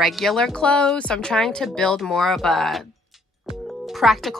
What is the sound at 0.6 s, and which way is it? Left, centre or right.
Speech, centre.